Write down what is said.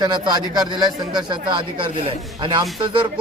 अधिकार दिलाय, संघर्षाचा अधिकार दिलाय आणि आमचं जर.